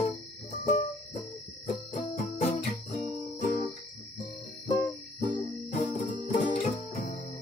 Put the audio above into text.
(no speech)